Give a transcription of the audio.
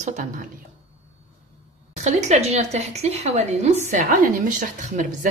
تاع نهار اليوم. خليت العجينة ارتاحت لي حوالي نص ساعة، يعني مش راح تخمر بزاف.